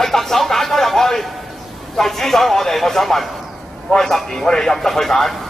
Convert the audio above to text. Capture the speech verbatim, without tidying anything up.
係特首揀咗入去就主宰我哋。我想問，過去十年我哋任得佢揀。